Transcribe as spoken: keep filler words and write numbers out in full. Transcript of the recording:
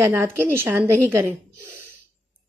बयानात की निशानदेही करें।